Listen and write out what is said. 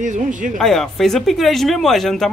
1 GB. Aí, ó, fez upgrade de memória, já não tá